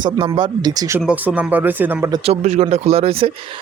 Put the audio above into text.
Number, description বক্সের number রয়েছে, এই নাম্বারটা 24 ঘন্টা খোলা রয়েছে।